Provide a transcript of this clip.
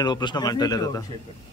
हो प्रश्न मांडटले आतां.